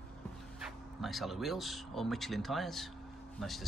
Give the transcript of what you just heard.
Nice alloy wheels, all Michelin tyres. Nice to